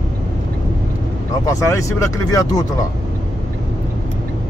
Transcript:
Vamos passar lá em cima daquele viaduto lá.